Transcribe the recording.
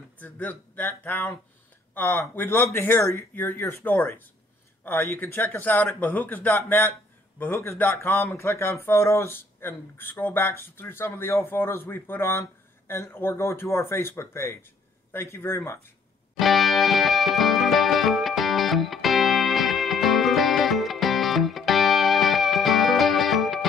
To that town. We'd love to hear your stories. You can check us out at bahukas.net, bahukas.com, and click on photos and scroll back through some of the old photos we put on, and or go to our Facebook page. Thank you very much.